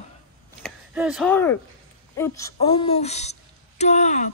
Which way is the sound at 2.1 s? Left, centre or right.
Centre.